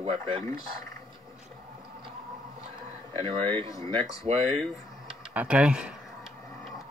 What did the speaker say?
Weapons. Anyway, next wave. Okay.